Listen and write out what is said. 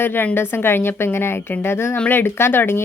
ഒരു 2 ദിവസം കഴിഞ്ഞപ്പോൾ ഇങ്ങനെ ആയിട്ടുണ്ട്. അത് നമ്മൾ എടുക്കാൻ തുടങ്ങി.